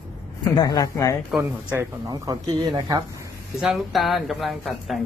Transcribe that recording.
น่ารักไหมกลหัวใจของน้องคอกี้นะครับพี่ช่างลูกตาลกำลังตัดแต่ง